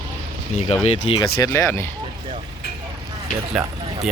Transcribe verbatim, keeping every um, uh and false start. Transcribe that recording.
นี่ก็เวทีก็เสร็จแล้วนี่ เสร็จแล้วเตรียม